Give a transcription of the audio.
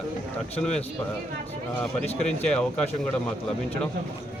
తక్షణమే పరిష్కరించే అవకాశం కూడా మాకు లభించడం.